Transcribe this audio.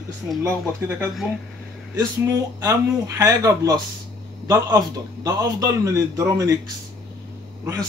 اسمه ملخبط كده كاتبه، اسمه امو حاجة بلس. ده الأفضل، ده أفضل من الدرامينكس. روح.